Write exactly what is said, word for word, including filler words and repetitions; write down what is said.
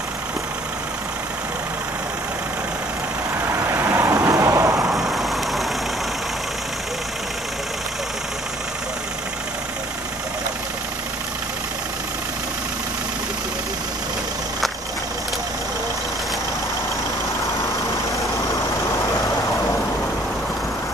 (no speech)